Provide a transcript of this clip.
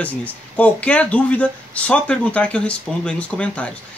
Qualquer dúvida, só perguntar que eu respondo aí nos comentários.